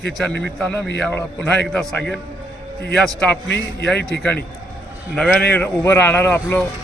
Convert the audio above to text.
च्या निमित्तानं मी यावेळा पुन्हा एकदा सांगेल की या स्टाफनी याही ठिकाणी नव्याने उभं राहणारं आपलं.